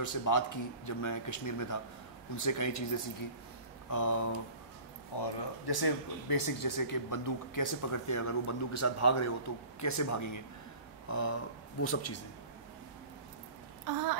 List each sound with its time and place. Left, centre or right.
0.0 s speech: left
5.1 s a man's voice: left
13.8 s babbling: right